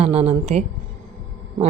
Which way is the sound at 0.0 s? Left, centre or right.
Right.